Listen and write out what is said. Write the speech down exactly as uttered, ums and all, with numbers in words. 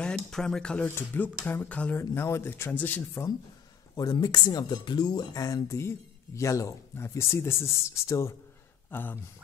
Red primary color to blue primary color. Now the transition from, or the mixing of the blue and the yellow. Now if you see, this is still um,